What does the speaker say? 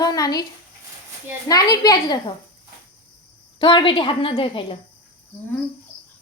নানির, নানির পেঁয়াজ দেখো, তোমার বেটি হাত না ধুয়ে খাইলো।